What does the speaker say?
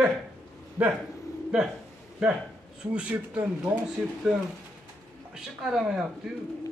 Be, be, be. Suv sepdim, don sepdim. Ishi qaramayapti-yu.